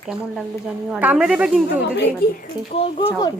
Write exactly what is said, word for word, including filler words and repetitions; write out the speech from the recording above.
কেমন লাগলো জানিও। আর কামড়ে দেবে কিন্তু যদি। দেখতে চাও।